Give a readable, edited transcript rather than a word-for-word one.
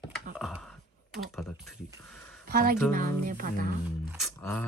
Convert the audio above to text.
아, 바닥 트리. 바닥이 나왔네요, 바닥. 아.